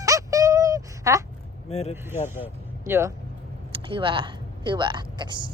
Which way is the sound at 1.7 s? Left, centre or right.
Left.